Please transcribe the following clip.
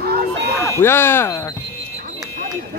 ويا.